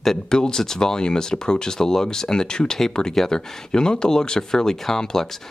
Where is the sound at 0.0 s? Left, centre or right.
Centre.